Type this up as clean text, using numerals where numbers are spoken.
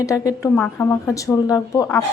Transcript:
এটাকে একটু মাখা মাখা ঝোল রাখবো।